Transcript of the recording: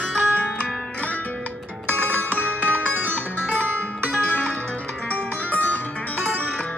(no speech)